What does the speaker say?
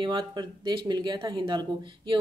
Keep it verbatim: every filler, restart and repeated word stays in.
मेवात प्रदेश मिल गया था हिंदाल को। ये।